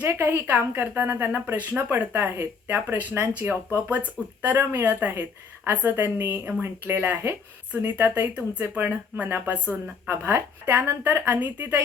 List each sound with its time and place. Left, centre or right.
0.0 s speech: right
8.3 s speech: centre
8.6 s speech: right
10.1 s speech: right